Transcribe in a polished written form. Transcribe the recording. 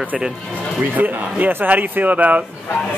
If they did. We have not. Yeah, so how do you feel about